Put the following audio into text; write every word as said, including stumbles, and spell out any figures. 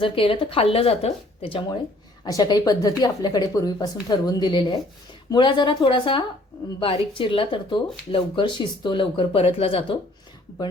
जर केलं तर खाल्लं जातं. त्याच्यामुळे अशा काही पद्धती आपल्याकडे पूर्वीपासून ठरवून दिलेल्या आहे. मुळा जरा थोडासा बारीक चिरला तर तो लवकर शिजतो, लवकर परतला जातो. पण.